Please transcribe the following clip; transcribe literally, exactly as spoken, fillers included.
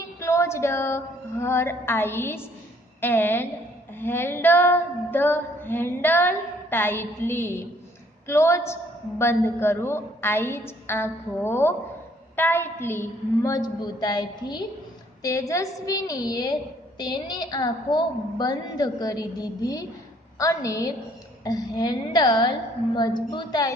Closed her eyes and held the handle tightly. Close બંધ કરવું, eyes આંખો, tightly મજબૂતાઈથી. તેજસ્વીનીએ તેની આંખો બંધ કરી દીધી અને હેન્ડલ મજબૂતાઈ.